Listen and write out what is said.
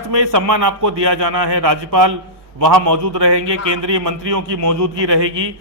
में सम्मान आपको दिया जाना है, राज्यपाल वहां मौजूद रहेंगे, केंद्रीय मंत्रियों की मौजूदगी रहेगी।